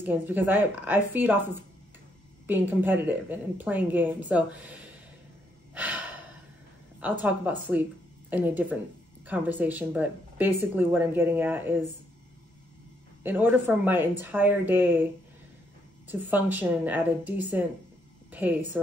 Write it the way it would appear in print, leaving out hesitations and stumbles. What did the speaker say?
Games, because I feed off of being competitive and playing games. So I'll talk about sleep in a different conversation, but basically what I'm getting at is, in order for my entire day to function at a decent pace.